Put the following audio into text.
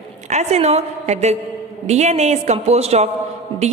As you know that the DNA is composed of